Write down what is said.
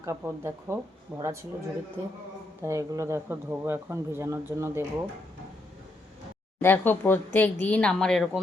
কাপড় দেখো ভরা ছিল ঝুড়িতে, তাই এগুলো দেখো ধোবো এখন, ভেজানোর জন্য দেবো। দেখো প্রত্যেক দিন আমার এরকম।